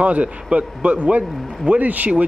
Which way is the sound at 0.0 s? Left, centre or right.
Right.